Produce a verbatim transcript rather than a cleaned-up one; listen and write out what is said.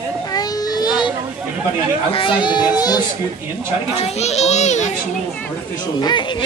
Everybody on the outside of the dance floor, scoot in. Try to get your feet on the actual artificial wood.